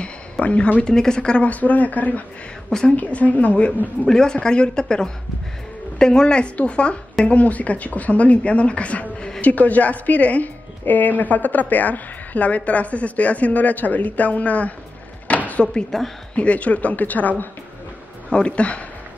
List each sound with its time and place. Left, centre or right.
0.0 s a sound: left
0.8 s speech: centre
1.4 s a woman's voice: left
4.1 s a woman's voice: centre; by 14.7 s left
15.2 s a sound: left
15.9 s speech: centre
16.3 s a woman's voice: left
18.3 s speech: left